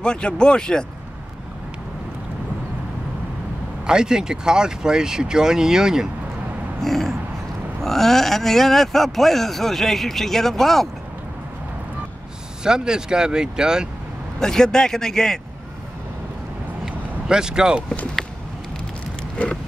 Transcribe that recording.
Bunch of bullshit. I think the college players should join the union. Yeah. And the NFL Players Association should get involved. Something's got to be done. Let's get back in the game. Let's go.